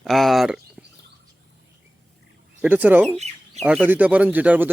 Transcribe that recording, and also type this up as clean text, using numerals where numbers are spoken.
আর এটা ছাড়াও আরেকটা দিতে পারেন যেটার মধ্যে।